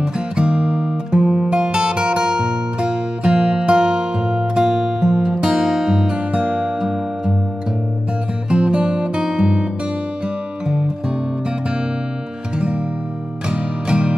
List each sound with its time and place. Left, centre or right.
0.0 s music: right
6.4 s music: right
8.5 s music: right
13.5 s music: right